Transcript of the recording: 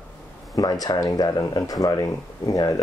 Maintaining that and promoting, you know,